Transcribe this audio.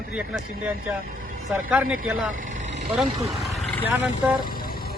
एकनाथ शिंदे यांच्या सरकारने केला. परंतु त्यानंतर